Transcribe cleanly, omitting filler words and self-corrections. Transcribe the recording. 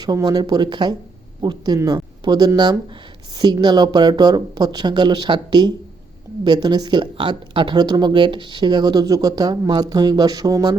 সমমানের পরীক্ষায় উত্তীর্ণ। পদের নাম সিগন্যাল অপারেটর, পদ সংখ্যা হলো 60টি, বেতন স্কেল 18তম গ্রেড, শিক্ষাগত যোগ্যতা মাধ্যমিক বা সমমান।